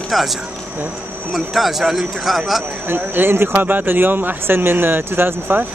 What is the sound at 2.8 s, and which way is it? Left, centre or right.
Speech, right.